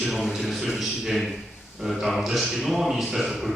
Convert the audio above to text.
Чиновники на сьогоднішній день, там Держкіно, Міністерство культури.